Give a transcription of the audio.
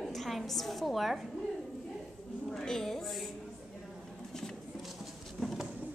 Times 4 is.